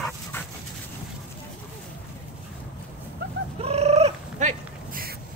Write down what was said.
Hey.